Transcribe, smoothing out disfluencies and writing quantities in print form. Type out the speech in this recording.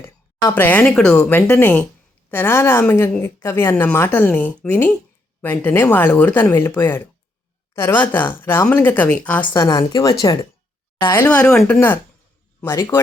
ఆ ప్రయాణికుడు వెంటనే తెనాలి రామలింగ కవి అన్న మాటల్ని విని వెంటనే వాళ్ళ ఊరు తను వెళ్ళిపోయాడు. తర్వాత రామలింగ కవి ఆస్థానానికి వచ్చాడు. రాయలవారు అంటున్నారు, మరి కూడా.